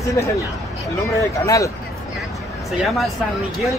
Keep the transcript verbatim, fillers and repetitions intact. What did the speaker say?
Decirles el, el nombre del canal. Se llama San Miguel.